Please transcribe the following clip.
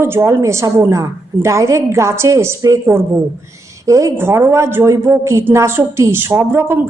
জল মেশাবো না, ডাইরেক্ট গাছে স্প্রে করব। এই ঘরোয়া জৈব কীটনাশকটি সব রকম।